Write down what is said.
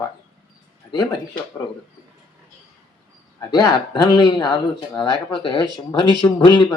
అదే మహిష ప్రవృత్తి, అదే అర్థం లేని ఆలోచన. లేకపోతే శుంభనిశుంభుల్ని.